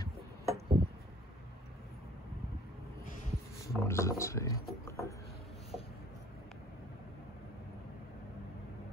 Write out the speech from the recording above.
What does it say?